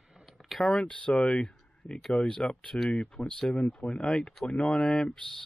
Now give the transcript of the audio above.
Current, so it goes up to 0.7, 0.8, 0.9 amps.